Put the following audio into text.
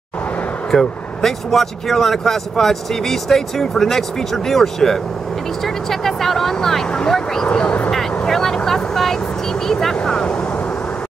Go. Thanks for watching Carolina Classifieds TV. Stay tuned for the next featured dealership. And be sure to check us out online for more great deals at carolinaclassifiedstv.com.